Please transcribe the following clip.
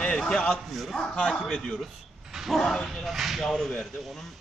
Erkeğe atmıyoruz. Takip ediyoruz. Daha önce nasıl bir yavru verdi. Onun